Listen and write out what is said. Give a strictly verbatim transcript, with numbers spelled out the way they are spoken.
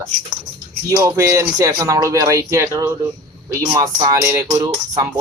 തീ ഓഫ് ചെയ്തതിന് ശേഷം നമ്മൾ വെറൈറ്റി ആയിട്ടുള്ള ഒരു ഈ മസാലയിലേക്ക് ഒരു സംഭവം.